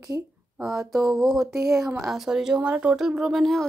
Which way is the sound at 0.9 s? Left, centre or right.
Centre.